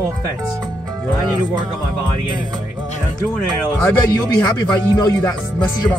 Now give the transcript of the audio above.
Offense. Yeah. I need to work on my body anyway, and I'm doing it. I bet you'll be happy if I email you that message about.